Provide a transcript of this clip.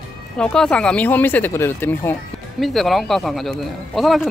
お母さんが見本見せてくれるって。見本見せてごらん。お母さんが上手ね。押さなくて。